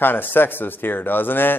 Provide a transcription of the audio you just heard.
Kind of sexist here, doesn't it?